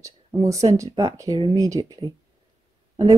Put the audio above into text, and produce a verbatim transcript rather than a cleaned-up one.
and will send it back here immediately. And they